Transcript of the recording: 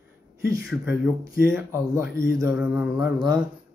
Hiç şüphe yok ki Allah iyi davrananlarla